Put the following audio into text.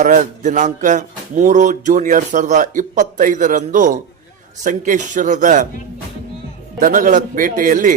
ದಿನಾಂಕ 3 ಜೂನ್ 2025ರಂದು ಸಂಕೇಶ್ವರದ ದನಗಳ ಪೇಟೆಯಲ್ಲಿ.